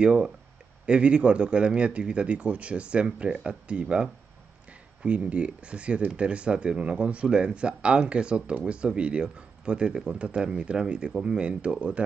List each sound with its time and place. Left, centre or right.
0.0 s speech: centre